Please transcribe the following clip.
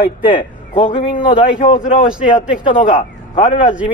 言って国民の代表面をしてやってきたのが彼ら自民。